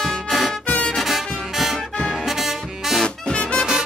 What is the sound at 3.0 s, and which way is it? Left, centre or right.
Music, left.